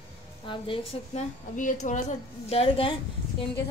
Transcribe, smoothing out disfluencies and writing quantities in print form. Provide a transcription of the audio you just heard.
आप देख सकते हैं अभी ये थोड़ा सा डर गए इनके।